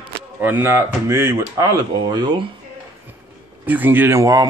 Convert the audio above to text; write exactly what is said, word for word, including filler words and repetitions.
Are not familiar with olive oil, you can get it in Walmart.